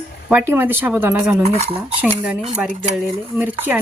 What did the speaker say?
वाटीमध्ये साबुदाणा घालून घेतला, शेंगदाणे बारीक दळलेले, मिरची.